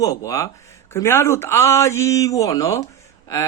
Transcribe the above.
ပေါ့ကွာ။ခင်ဗျားတို့တအားကြီးပေါ့နော်။ အဲ